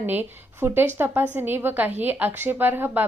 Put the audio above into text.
Footage तपासणी व काही आक्षेपार्ह बाबी.